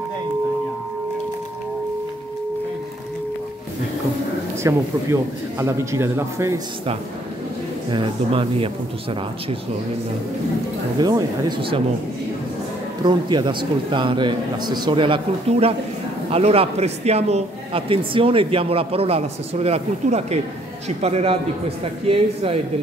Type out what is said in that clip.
Ecco, siamo proprio alla vigilia della festa, domani appunto sarà acceso il Noghedone. Adesso siamo pronti ad ascoltare l'assessore alla cultura. Allora prestiamo attenzione e diamo la parola all'assessore della cultura che ci parlerà di questa chiesa e del